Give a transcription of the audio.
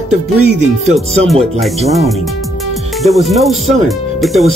Of breathing felt somewhat like drowning. There was no sun, but there was